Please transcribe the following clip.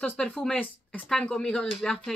Estos perfumes están conmigo desde hace